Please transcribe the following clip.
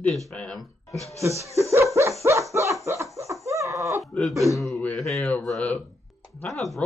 This fam. This dude with hell, bro. How's